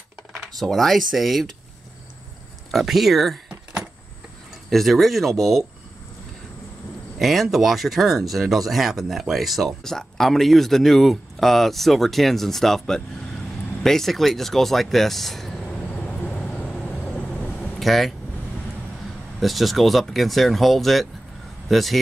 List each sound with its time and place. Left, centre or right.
0.3 s speech: centre
2.7 s speech: centre
4.6 s speech: centre
7.2 s speech: centre
15.6 s vehicle: left
16.4 s vehicle: centre
17.7 s speech: centre
19.4 s speech: centre